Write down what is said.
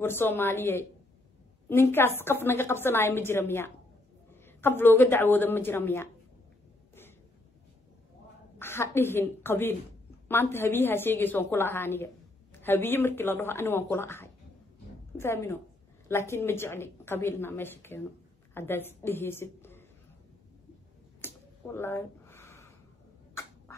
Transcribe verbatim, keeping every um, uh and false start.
War Soomaaliye, ninkaas qof naga qabsanaayo ma jira miya? Qof looga dacwooda ma jira miya? Ha dhihin qabiil. Maanta habiyaha sheegaysa waan kula ahaa aniga. Habiye markii la dhaho ani waan kula ahay, ma fahmino? Laakiin ma jecli qabiil inaa meesha keeno. Haddaad dhehaysid, wallaahi.